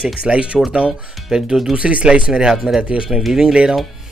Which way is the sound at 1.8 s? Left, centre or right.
Right.